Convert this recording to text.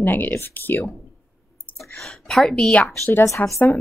negative Q. Part B actually does have some